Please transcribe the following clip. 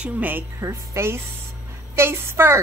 To make her face first.